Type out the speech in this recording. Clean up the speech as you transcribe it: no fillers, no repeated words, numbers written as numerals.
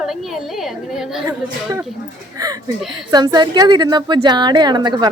തുടങ്ങിയല്ലേ, അങ്ങനെയാണ് ചോദിക്കുന്നത്. സംസാരിക്കാതിരുന്നപ്പോ ജാടയാണെന്നൊക്കെ.